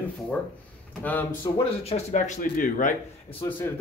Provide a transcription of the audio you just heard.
For. So what does a chest tube actually do, right? And so let's say that